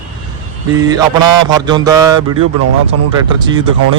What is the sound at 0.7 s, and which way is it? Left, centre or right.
A man's voice, centre.